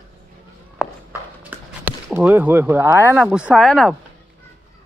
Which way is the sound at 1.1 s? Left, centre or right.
Centre.